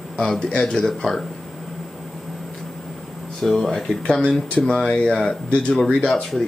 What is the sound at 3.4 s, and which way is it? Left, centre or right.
Speech, centre.